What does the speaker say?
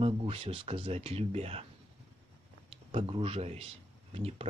Могу все сказать, любя, погружаюсь в неправду.